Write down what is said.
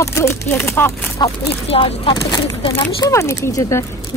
Tatlı ihtiyacı, tatlı krizi denen bir şey var neticede.